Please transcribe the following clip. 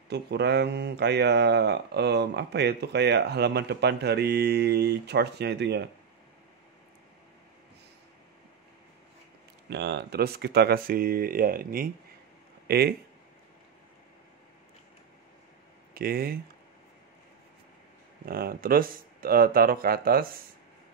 Itu kurang kayak apa ya, itu kayak halaman depan dari church-nya itu ya. Nah, terus kita kasih ya ini E. Oke. Nah, terus taruh ke atas.